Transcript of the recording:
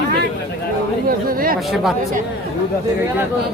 পাশে বাচ্চা।